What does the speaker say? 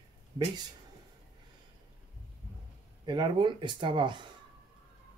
¿Veis? El árbol estaba